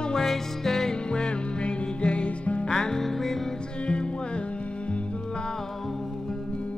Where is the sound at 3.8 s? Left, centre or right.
Left.